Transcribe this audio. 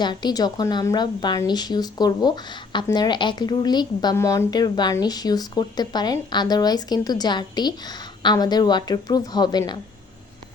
জারটি যখন আমরা varnish use করব। আপনারা অ্যাক্রিলিক বা মন্টের বার্নিশ ইউজ করতে পারেন, আদারওয়াইজ কিন্তু জারটি আমাদের ওয়াটারপ্রুফ হবে না।